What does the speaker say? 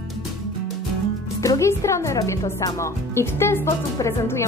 Z drugiej strony robię to samo. I w ten sposób prezentują